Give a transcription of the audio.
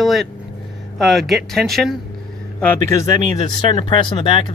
It get tension, because that means it's starting to press on the back of